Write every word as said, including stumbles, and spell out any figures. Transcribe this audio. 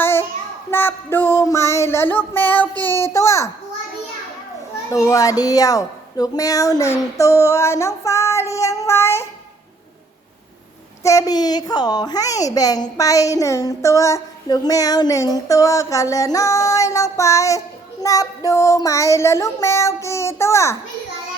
นับดูไหมเหลือลูกแมวกี่ตัว ตัวเดียว ตัวเดียว ลูกแมวหนึ่งตัวน้องฟ้าเลี้ยงไว้ เจบีขอให้แบ่งไปหนึ่งตัว ลูกแมวหนึ่งตัวก็เหลือน้อยลงไป นับดูไหมเหลือลูกแมวกี่ตัว ไม่เหลือ